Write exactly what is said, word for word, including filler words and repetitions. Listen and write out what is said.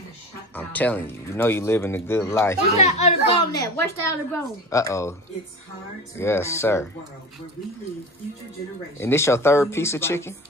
I'm telling you, you know you living a good life. Where's that other bone at? Where's that other bone? Uh-oh. Yes, sir. And this your third piece of chicken?